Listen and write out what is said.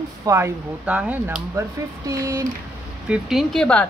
5 होता है नंबर 15। 15 के बाद।